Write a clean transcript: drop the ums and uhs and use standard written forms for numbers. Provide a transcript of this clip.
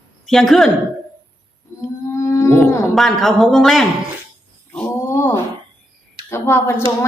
เที่ยงคืน โอ้ บ้านเขา6 โมงแลง โอ้ ก็พอเพิ่นส่งม